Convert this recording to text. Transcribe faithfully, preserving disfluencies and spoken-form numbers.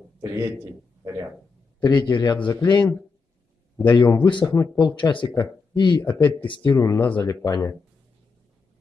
Третий ряд. Третий ряд заклеен. Даем высохнуть полчасика и опять тестируем на залипание.